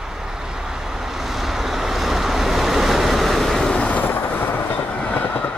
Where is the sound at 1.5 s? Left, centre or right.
Centre.